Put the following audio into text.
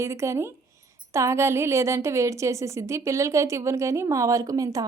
కానీ తాగాలి, లేదంటే వేడి చేసేసిద్ది. పిల్లలకైతే ఇవ్వను కానీ మా వరకు మేము.